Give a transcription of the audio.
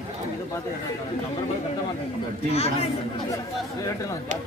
இதை பார்த்து நம்பர் பார்த்து கரெக்டாக.